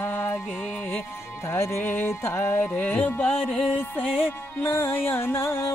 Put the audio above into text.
लागे, थर थर बरसे नयना।